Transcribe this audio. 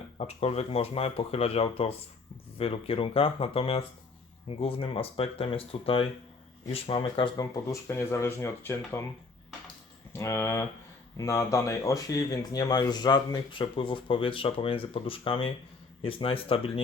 Aczkolwiek można pochylać auto w wielu kierunkach, natomiast głównym aspektem jest tutaj, iż mamy każdą poduszkę niezależnie odciętą na danej osi, więc nie ma już żadnych przepływów powietrza pomiędzy poduszkami. Jest najstabilniejszy.